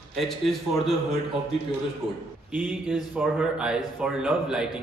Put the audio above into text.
H is for the heart of the purest gold. E is for her eyes, for love lighting.